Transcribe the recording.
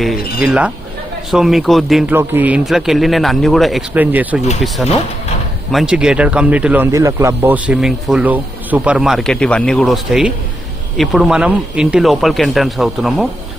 Villa. So మీకు దీంట్లోకి ఇంట్లోకి వెళ్ళి నేను అన్ని కూడా ఎక్స్ప్లెయిన్ చేస్తూ చూపిస్తాను. మంచి గేటెడ్ కమ్యూనిటీలో ఉంది. ఇలా club house, swimming pool, super market ఇవన్నీ కూడా వస్తాయి. ఇప్పుడు మనం ఇంటి లోపలికి ఎంట్రన్స్ అవుతున్నాము.